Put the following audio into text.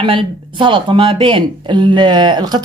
نعمل سلطة ما بين القطع.